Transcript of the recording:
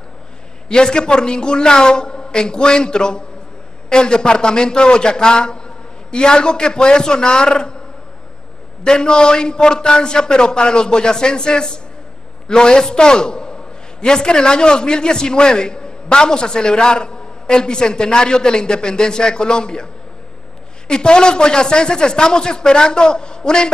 Y es que por ningún lado encuentro el departamento de Boyacá y algo que puede sonar de no importancia, pero para los boyacenses lo es todo. Y es que en el año 2019 vamos a celebrar el bicentenario de la independencia de Colombia. Y todos los boyacenses estamos esperando una